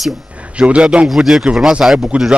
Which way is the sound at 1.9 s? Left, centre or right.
Right.